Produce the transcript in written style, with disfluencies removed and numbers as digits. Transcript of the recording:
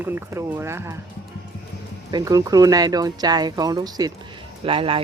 คุณครูแล้วค่ะ เป็นคุณครูในดวงใจของลูกศิษย์หลายๆ